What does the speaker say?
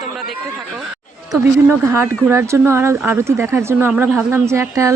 তোমরা দেখতে থাকো। তো বিভিন্ন ঘাট ঘোরার জন্য আর আরতি দেখার জন্য আমরা ভাবলাম যে একটা